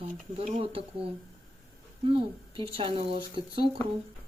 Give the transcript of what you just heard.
Беру таку, ну, пів чайної ложки цукру.